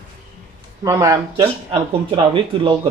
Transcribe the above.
ស្មើប៉ុន្មានអញ្ចឹងអនុគមន៍ច្រោះវាគឺឡូ